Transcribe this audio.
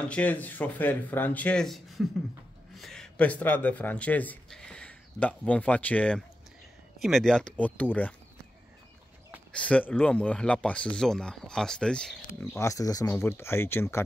Francezi, șoferi francezi, pe stradă francezi. Da, vom face imediat o tură să luăm la pas zona astăzi. Astăzi o să mă învârt aici în.